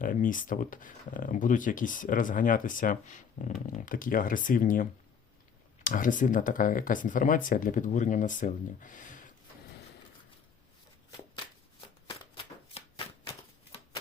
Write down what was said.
Міста. От, будуть якісь розганятися такі агресивна така якась інформація для підбурення населення.